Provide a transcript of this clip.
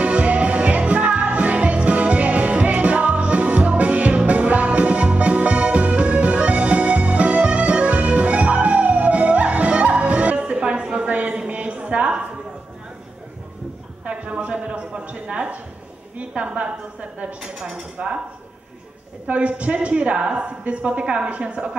Więc twarzy wyschły się, wynosi sukni kilku lat. Wszyscy Państwo zajęli miejsca, także możemy rozpoczynać. Witam bardzo serdecznie Państwa. To już trzeci raz, gdy spotykamy się z okazji.